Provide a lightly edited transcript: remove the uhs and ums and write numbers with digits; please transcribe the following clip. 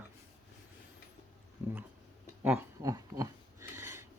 О, о, о.